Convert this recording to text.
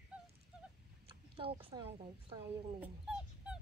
ដូរខ្សែទៅខ្សែយើងមាន។